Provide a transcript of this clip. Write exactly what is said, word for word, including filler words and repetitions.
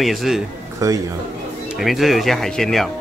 也是可以啊。里面就是有一些海鲜料。